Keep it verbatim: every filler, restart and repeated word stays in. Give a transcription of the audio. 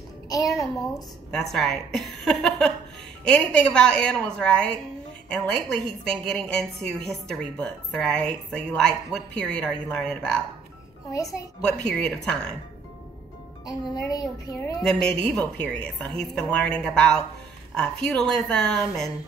Animals. That's right. Anything about animals, right? Mm-hmm. And lately he's been getting into history books, right? So you like, what period are you learning about? What do you say? What period of time? In the medieval period. The medieval period. So he's been learning about uh, feudalism and